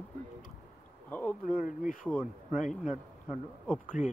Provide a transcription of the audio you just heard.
I uploaded my phone, right? Not upgrade.